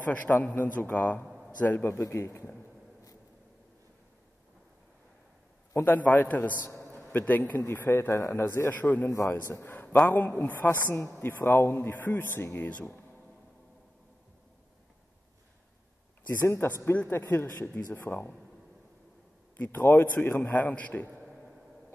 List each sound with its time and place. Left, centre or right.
0.0 s a man's voice: left
1.2 s a sound: centre
1.6 s a man's voice: left
2.0 s a man's voice: left
5.9 s a man's voice: left
6.6 s a sound: left
7.0 s a man's voice: left
8.1 s a man's voice: left
9.3 s a man's voice: left
16.3 s a man's voice: left
19.5 s a man's voice: left